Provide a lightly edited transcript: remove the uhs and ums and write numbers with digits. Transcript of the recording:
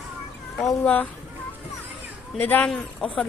Valla. Neden o kadar?